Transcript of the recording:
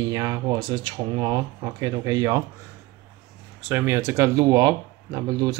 啊，或者是虫哦，OK 都可以哦。所以没有这个鹿哦，那么鹿。